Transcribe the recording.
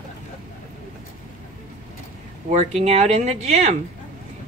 Working out in the gym.